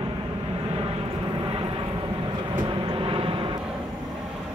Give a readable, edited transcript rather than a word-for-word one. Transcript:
(no speech)